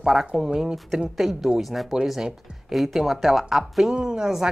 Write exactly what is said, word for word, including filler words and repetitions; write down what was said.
Comparar com o M trinta e dois, né, por exemplo. Ele tem uma tela apenas